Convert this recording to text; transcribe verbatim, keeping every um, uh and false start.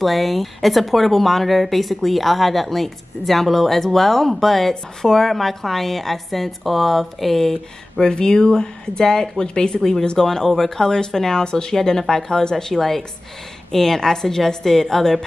It's a portable monitor. Basically, I'll have that linked down below as well. But for my client, I sent off a review deck, which basically we're just going over colors for now. So she identified colors that she likes, and I suggested other